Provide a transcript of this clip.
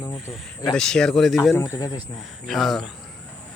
এটা শেয়ার করে দিবেন। হ্যাঁ।